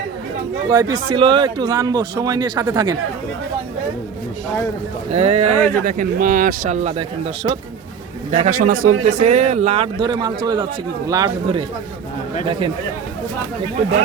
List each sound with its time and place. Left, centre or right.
0.7 s speech: centre
5.1 s speech: right
8.3 s a man's voice: right